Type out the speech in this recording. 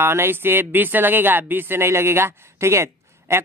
19 से 20 से लगेगा, 20 से नहीं लगेगा, ठीक है।